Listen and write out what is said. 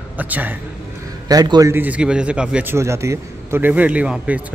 अच्छा है, ride quality जिसकी वजह से काफ़ी अच्छी हो जाती है। तो डेफिनेटली वहाँ पे इसका।